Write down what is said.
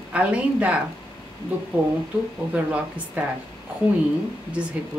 Além do ponto overlock estar ruim, desregulado.